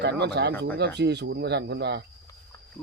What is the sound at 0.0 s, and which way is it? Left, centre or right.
Speech, right.